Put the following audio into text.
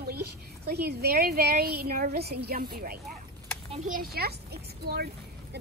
Leash, so he's very, very nervous and jumpy right now. And he has just explored the